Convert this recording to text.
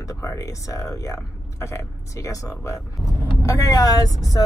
The party. So yeah. Okay, see you guys in a little bit. Okay guys, so